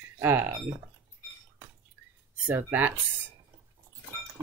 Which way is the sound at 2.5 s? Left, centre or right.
Right.